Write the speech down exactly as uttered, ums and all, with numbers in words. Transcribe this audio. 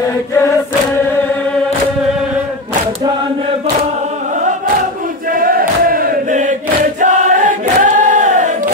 कैसे, न जाने बाबा मुझे लेके जाएंगे।